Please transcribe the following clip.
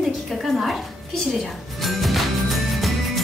Dakika kadar pişireceğim.